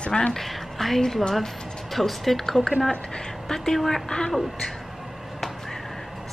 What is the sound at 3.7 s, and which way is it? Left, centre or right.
Speech, centre.